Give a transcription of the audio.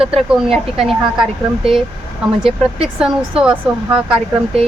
एकत्र करून या ठिकाणी हा कार्यक्रम ते म्हणजे प्रत्येक सण उत्सव असो हा कार्यक्रम ते.